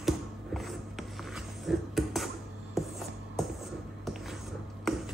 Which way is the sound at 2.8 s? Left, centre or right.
Centre.